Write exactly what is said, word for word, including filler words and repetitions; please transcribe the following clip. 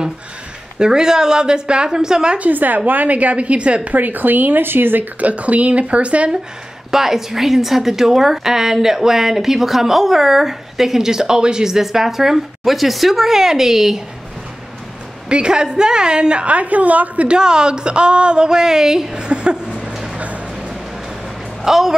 The reason I love this bathroom so much is that one, Gabby keeps it pretty clean. She's a, a clean person, but it's right inside the door. And when people come over, they can just always use this bathroom, which is super handy because then I can lock the dogs all the way over.